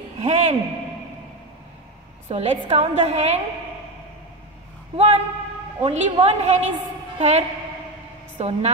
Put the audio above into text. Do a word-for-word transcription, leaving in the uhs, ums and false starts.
Hen. So let's count the hen. One. Only one hen is there. So now.